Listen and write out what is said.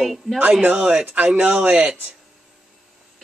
No I know it. I know it.